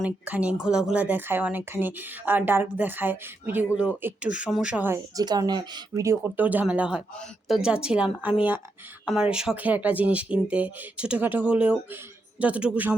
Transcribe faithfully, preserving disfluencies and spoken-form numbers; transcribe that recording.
অনেকখানি ঘোলা ঘোলা দেখায়, অনেকখানি ডার্ক দেখায়, ভিডিওগুলো একটু সমস্যা হয়, যে কারণে ভিডিও করতেও ঝামেলা হয়। তো যাচ্ছিলাম আমি আমার শখের একটা জিনিস কিনতে, ছোটোখাটো হলেও যতটুকু।